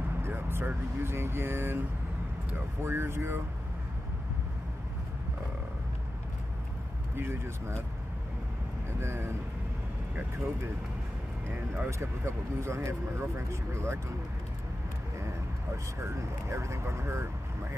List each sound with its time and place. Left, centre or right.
0.2 s speech: right
7.2 s speech: right
9.0 s speech: right
11.7 s speech: right
16.0 s speech: right